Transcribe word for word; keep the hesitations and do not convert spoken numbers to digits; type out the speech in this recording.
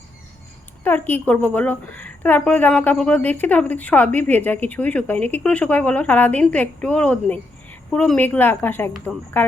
তো আর কী করবো বলো? তো তারপরে জামা কাপড়গুলো দেখছি, তারপর দেখছি সবই ভেজা, কিছুই শুকায়নি। কী করে শুকায় বলো? সারাদিন তো একটুও রোদ নেই, পুরো মেঘলা আকাশ একদম।